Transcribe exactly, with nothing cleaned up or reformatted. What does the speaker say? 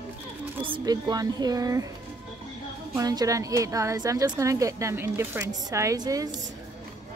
This big one here, one hundred and eight dollars. I'm just gonna get them in different sizes.